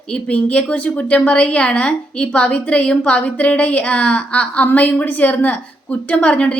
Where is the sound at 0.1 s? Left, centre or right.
Left.